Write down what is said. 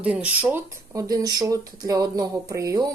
Один шот для одного прийому.